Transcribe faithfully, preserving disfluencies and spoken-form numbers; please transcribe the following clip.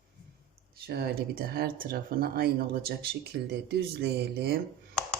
Şöyle bir de her tarafına aynı olacak şekilde düzleyelim.